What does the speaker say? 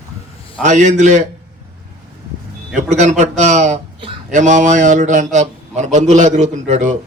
ఏందిలే ఎప్పుడు కనపడ్డా ఏ మామ అల్లుడు అంట మన బంధువులా తిరుగుతుంటాడు.